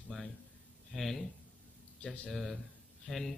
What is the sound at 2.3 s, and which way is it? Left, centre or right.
Speech, centre.